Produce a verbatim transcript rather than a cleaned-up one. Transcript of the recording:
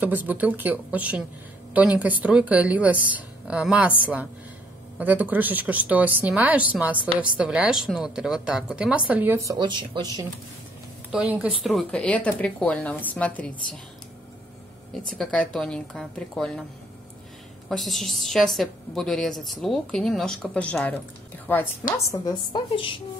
Чтобы из бутылки очень тоненькой струйкой лилось масло. Вот эту крышечку, что снимаешь с масла, ее вставляешь внутрь, вот так вот. И масло льется очень-очень тоненькой струйкой. И это прикольно. Вот смотрите. Видите, какая тоненькая. Прикольно. Вот сейчас я буду резать лук и немножко пожарю. Хватит масла, достаточно.